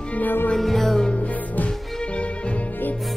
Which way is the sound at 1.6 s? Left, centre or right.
Left.